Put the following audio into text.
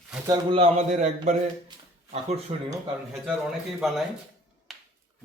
হ্যাচারগুলো আমাদের একবারে আকর্ষণীয়, কারণ হ্যাচার অনেকেই বানায়।